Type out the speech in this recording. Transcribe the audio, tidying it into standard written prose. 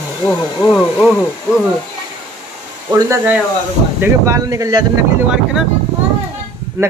ओहो ओहो ओहो ओहो, उड़ना जाए। देखिए बाल निकल जाते नकली लगवा के ना।